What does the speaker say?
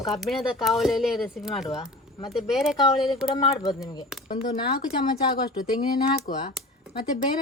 ಕಬ್ಬಿಣದ ಕಾವಲಿಯಲ್ಲಿ ರೆಸಿಪಿ ಮಾಡುವ, ಮತ್ತು ಬೇರೆ ಕಾವಲಿಯಲ್ಲಿ ಕೂಡ ಮಾಡ್ಬೋದು. ನಿಮಗೆ ಒಂದು 4 ಚಮಚ ಆಗುವಷ್ಟು ತೆಂಗಿನೆಣ್ಣೆ ಹಾಕುವ, ಮತ್ತು ಬೇರೆ.